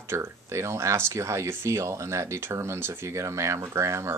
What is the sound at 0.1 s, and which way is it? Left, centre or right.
Speech, right.